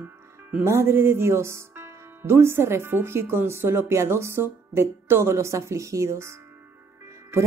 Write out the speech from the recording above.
Madre de Dios, dulce refugio y consuelo piadoso de todos los afligidos. Por